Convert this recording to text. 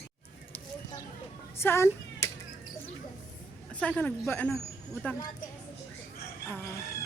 Saan? Saan ka nagba, ano, utang? Ah.